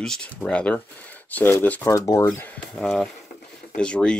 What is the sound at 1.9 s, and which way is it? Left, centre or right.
Speech, left.